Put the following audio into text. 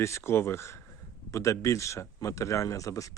Військових буде більше матеріальне забезпечення.